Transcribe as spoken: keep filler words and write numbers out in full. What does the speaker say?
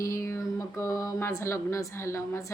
मग माझं लग्न झालं. माझं.